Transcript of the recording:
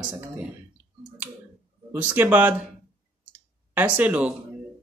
सकते हैं। उसके बाद ऐसे लोग।